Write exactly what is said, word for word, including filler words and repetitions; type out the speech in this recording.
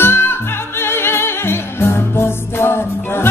Love me.